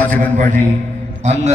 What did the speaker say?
വഴി അങ്ങ്.